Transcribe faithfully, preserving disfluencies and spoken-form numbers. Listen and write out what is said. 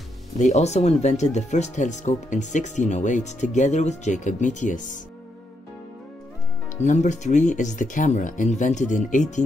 They also invented the first telescope in sixteen oh eight together with Jacob Metius. Number three is the camera, invented in eighteen